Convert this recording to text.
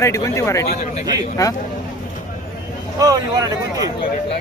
Variety कोणती variety? हा. हो, ही व्हरायटी कोणती?